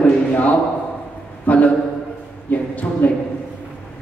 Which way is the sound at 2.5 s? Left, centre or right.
Left.